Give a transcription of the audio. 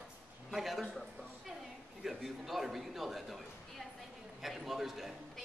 Hi, Heather. Hi there. You got a beautiful daughter, but you know that, don't you? Yes, I do. Happy Mother's Day.